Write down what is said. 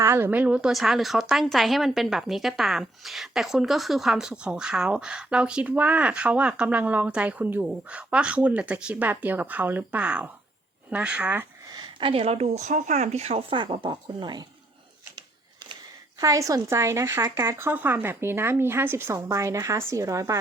หรือไม่รู้ตัวช้า หรือเขาตั้งใจให้มันเป็นแบบนี้ก็ตาม แต่คุณก็คือความสุขของเขา เราคิดว่าเขาอะกำลังลองใจคุณอยู่ ว่าคุณจะคิดแบบเดียวกับเขาหรือเปล่า นะคะ อ่ะเดี๋ยวเราดูข้อความที่เขาฝากมาบอกคุณหน่อย ใครสนใจนะคะ การ์ดข้อความแบบนี้นะมี 52 ใบนะคะ 400 บาท